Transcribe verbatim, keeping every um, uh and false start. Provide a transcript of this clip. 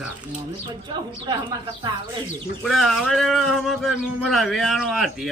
મને પણ ચો ઉપડે હમા કરતા આવડે છે. ઉપડે આવડે હમા કર, હું મારા વેણો આ.